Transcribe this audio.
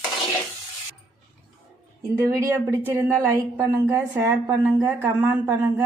இந்த வீடியோ பிடிச்சிருந்தால் லைக் பண்ணுங்கள், ஷேர் பண்ணுங்கள், கமெண்ட் பண்ணுங்கள்.